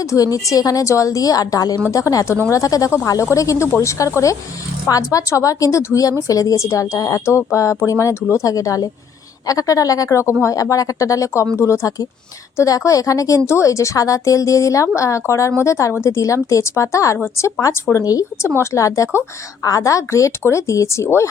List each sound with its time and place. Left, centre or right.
0.0 s a woman's voice: left
18.0 s a woman's voice: left
18.5 s a woman's voice: left